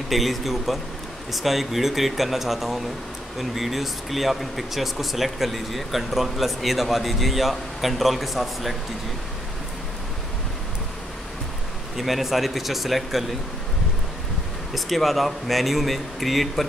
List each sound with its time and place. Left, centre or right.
0.1 s speech: centre
12.0 s speech: centre
14.7 s speech: centre